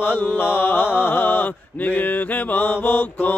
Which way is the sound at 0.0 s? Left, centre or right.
Left.